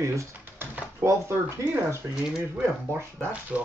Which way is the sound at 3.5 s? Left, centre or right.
Centre.